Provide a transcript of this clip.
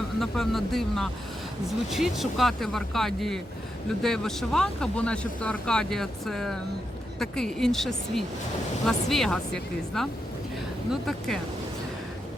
Напевно, дивно звучить шукати в Аркадії людей вишиванка, бо начебто Аркадія — це такий інший світ, Лас-Вегас якийсь, да? Ну таке.